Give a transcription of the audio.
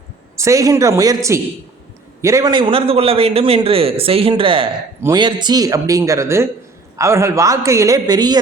செய்கின்ற முயற்சி, இறைவனை உணர்ந்து கொள்ள வேண்டும் என்று செய்கின்ற முயற்சி அப்படிங்கிறது அவர்கள் வாழ்க்கையிலே பெரிய